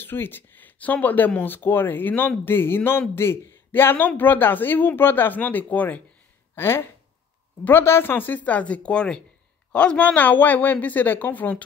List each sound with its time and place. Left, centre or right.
0.0 s speech: left
6.5 s speech: left